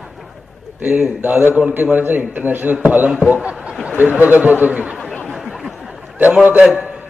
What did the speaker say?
ते दादा कोंडके म्हणायचे इंटरनॅशनल फालम फोक, तेच बघत होतो मी. त्यामुळं काय.